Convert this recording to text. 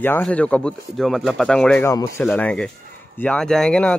यहाँ से जो कबूतर जो मतलब पतंग उड़ेगा हम उससे लड़ाएंगे। यहाँ जाएंगे ना।